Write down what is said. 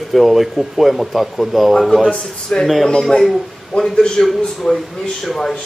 Kupujemo, tako da Ako da se sve, nemamo. Oni drže uzgoj miševa i